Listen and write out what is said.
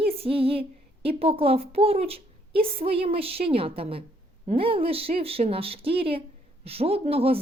Її і поклав поруч із своїми щенятами, не лишивши на шкірі жодного.